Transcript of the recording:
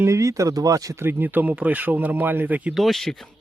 Вітер, 2 чи 3 дні тому пройшов нормальний такий дощик.